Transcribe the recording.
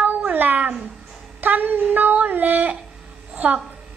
Làm thân nô lệ hoặc.